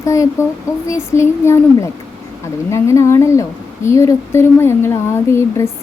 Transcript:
ആയപ്പോൾ ഒബ്വിയസ്ലി ഞാനും ബ്ലാക്ക്. അത് പിന്നെ അങ്ങനെ ആണല്ലോ. ഈ ഒരു ഒത്തൊരുമ ഞങ്ങൾ ആകെ ഈ ഡ്രസ്സ്.